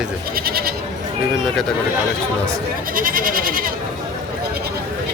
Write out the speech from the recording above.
এই যে বিভিন্ন ক্যাটাগরির কালেকশন আছে।